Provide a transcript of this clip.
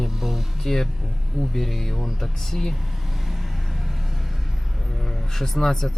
Болте, Uber і Он таксі. 16.